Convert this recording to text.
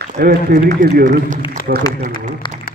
Evet, tebrik ediyoruz Fatoş Hanım'ı.